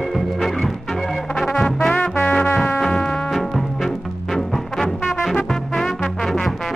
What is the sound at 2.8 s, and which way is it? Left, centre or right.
Music, centre.